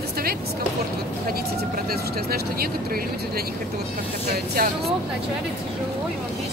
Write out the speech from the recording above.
Доставляет дискомфорт вот ходить с этим протезом? Потому что я знаю, что некоторые люди, для них это вот как такая тягость. Тяжело, вначале тяжело, и он весь.